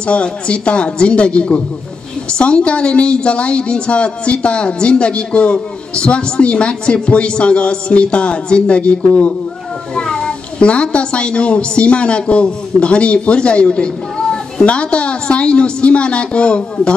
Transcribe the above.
चिता जिन्दगीको शङ्काले नै जलाइदिन्छ चिता जिन्दगीको, स्वास्नी माग्छे पोइसँग स्मिता जिन्दगीको। नाता साइनो सिमानाको धनी पूर्जा एउटै, नाता साइनो सिमानाको।